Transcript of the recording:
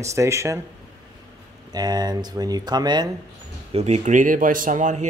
Station, and when you come in, you'll be greeted by someone here.